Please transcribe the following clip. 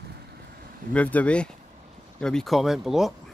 You moved away? Give a wee comment below.